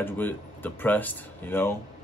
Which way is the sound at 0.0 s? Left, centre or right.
Centre.